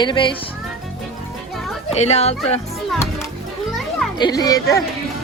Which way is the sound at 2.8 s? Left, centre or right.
Centre.